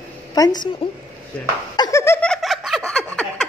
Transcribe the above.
Pants mo, oh.